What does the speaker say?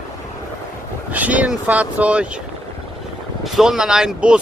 Schienenfahrzeug, sondern ein Bus.